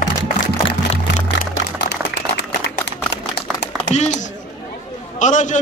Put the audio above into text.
Biz araca